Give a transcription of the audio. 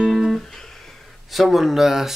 Someone